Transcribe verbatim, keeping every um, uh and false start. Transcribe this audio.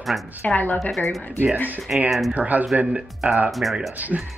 Friends. And I love that very much. Yes, and her husband uh, married us.